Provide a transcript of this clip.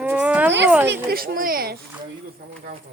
О, Боже. Кишмиш.